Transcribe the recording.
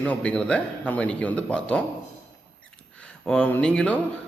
அப்படிங்கிறத நம்ம இன்றைக்கி வந்து பார்த்தோம். நீங்களும்.